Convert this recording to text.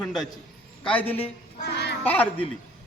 खंडाची. काय दिली? पार दिली.